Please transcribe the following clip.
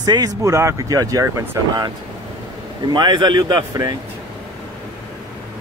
6 buracos aqui, ó, de ar-condicionado. E mais ali o da frente.